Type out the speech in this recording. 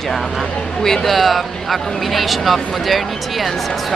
With a combination of modernity and sexuality.